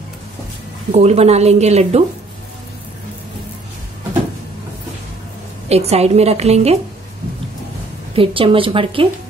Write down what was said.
गोल बना लेंगे लड्डू, एक साइड में रख लेंगे। फिर चम्मच भर के।